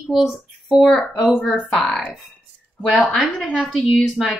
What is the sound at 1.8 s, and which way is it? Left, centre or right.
A woman's voice, centre.